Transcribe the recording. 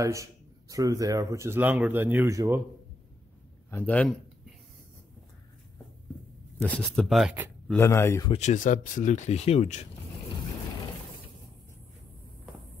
Through there, which is longer than usual. And then this is the back lanai, which is absolutely huge.